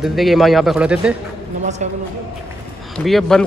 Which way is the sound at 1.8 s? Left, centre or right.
Centre.